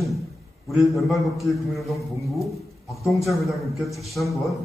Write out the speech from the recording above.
우리 맨발걷기 국민운동 본부 박동창 회장님께 다시 한번.